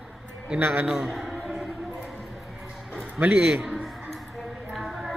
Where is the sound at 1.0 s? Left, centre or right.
Centre.